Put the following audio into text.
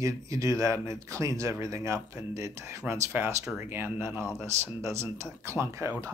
You do that and it cleans everything up and it runs faster again and all this and doesn't clunk out.